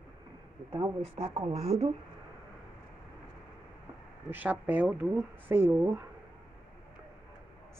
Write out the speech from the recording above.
Então, vou estar colando o chapéu do senhor.